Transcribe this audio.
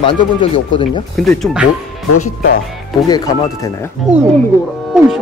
만져본 적이 없거든요. 근데 좀 멋있다. 목에 감아도 되나요? 어휴, 무거워라. 어휴.